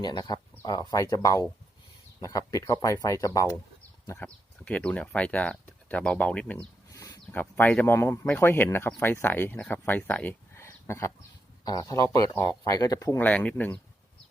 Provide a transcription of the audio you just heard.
เนี่ยนะครับไฟจะเบา นะครับ ปิดเข้าไปไฟจะเบานะครับ สังเกตดูเนี่ยไฟจะเบาๆนิดนึง นะครับ ไฟจะมองไม่ค่อยเห็นนะครับ ไฟใสนะครับ ไฟใส นะครับ ถ้าเราเปิดออกไฟก็จะพุ่งแรงนิดนึง